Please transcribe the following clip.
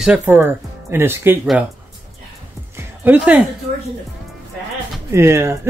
Except for an escape route. Oh, the door's in the back. Yeah.